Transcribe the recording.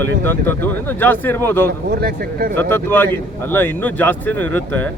ಇದ್ದಂಥದ್ದು ಇನ್ನೂ ಜಾಸ್ತಿ ಇರ್ಬೋದು. ಸತತವಾಗಿ ಅಲ್ಲ, ಇನ್ನೂ ಜಾಸ್ತಿನೂ ಇರುತ್ತೆ.